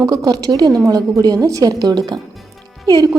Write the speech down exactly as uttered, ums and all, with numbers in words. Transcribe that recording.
നമുക്ക് കുറച്ചുകൂടി ഒന്ന് മുളക് പൊടി ഒന്ന് ചേർത്ത് കൊടുക്കാം. ഈ ഒരു.